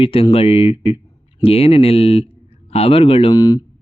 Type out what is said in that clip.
வீழ்த்துங்கள். ஏனெனில் அவர்களும்.